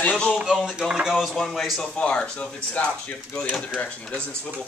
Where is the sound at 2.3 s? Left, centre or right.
Left.